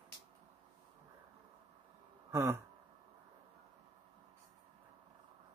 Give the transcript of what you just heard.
Huh.